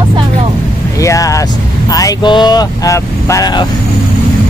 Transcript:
Yes, I go.